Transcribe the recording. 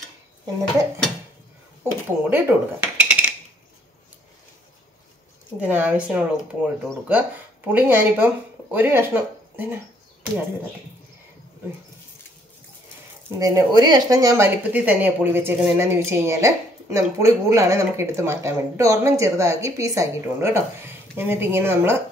എന്നിട്ട് ഉപ്പും കൂടി ഇട്ട് കൊടുക്കുക. ഇതിനാവശ്യത്തിനുള്ള ഉപ്പും കൂടി ഇട്ട് കൊടുക്കുക. പുളി ഞാനിപ്പം ഒരു കഷ്ണം എന്നാ പിന്നെ ഒരു കഷ്ണം ഞാൻ വലിപ്പത്തിൽ തന്നെയാണ് പുളി വെച്ചേക്കുന്നത്. എന്നാന്ന് ചോദിച്ചു കഴിഞ്ഞാൽ പുളി കൂടുതലാണെങ്കിൽ നമുക്ക് എടുത്ത് മാറ്റാൻ വേണ്ടിയിട്ട് ഒരെണ്ണം ചെറുതാക്കി പീസാക്കിയിട്ടുണ്ട് കേട്ടോ. എന്നിട്ടിങ്ങനെ നമ്മൾ